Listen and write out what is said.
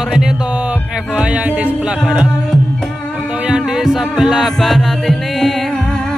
Ini untuk FH yang di sebelah barat. Untuk yang di sebelah barat ini.